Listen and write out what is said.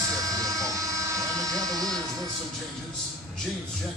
And the Cavaliers with some changes. James check.